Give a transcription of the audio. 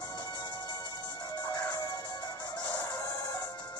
(no speech)